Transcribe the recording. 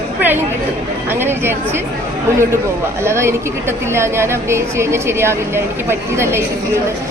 എപ്പോഴായാലും കിട്ടും അങ്ങനെ വിചാരിച്ച് മുന്നോട്ട് പോവുക. അല്ലാതെ എനിക്ക് കിട്ടത്തില്ല, ഞാൻ അഭിനയിച്ച് കഴിഞ്ഞാൽ ശരിയാവില്ല, എനിക്ക് പറ്റിയതല്ല ഈ ഫീൽഡ്.